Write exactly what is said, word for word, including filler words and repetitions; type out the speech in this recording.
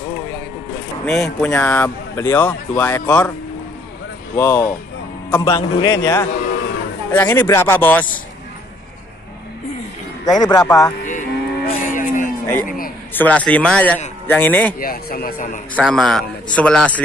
Oh, yang itu dua. Ini punya beliau dua ekor. Wow, kembang duren ya. Yang ini berapa, Bos? Yang ini berapa? sebelas lima. Yang yang ini? Ya, sama-sama. Sama. Sebelas.